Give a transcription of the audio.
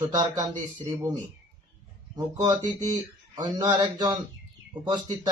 সুতারকান্দি শ্রীভূমি। মুখ্য অতিথি অন্য আরেকজন উপস্থিত।